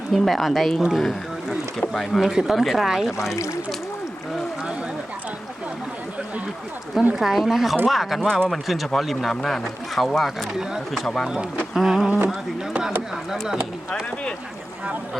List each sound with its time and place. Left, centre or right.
0.1 s speech: centre
2.3 s speech: centre
3.3 s speech: left
7.2 s speech: centre
8.2 s speech: centre
8.6 s speech: centre
11.7 s a sound: centre
13.3 s speech: centre